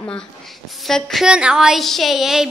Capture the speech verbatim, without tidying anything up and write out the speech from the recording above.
Sakın Ayşe'ye.